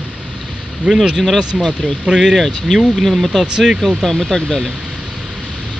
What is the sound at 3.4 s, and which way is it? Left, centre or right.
Speech, right.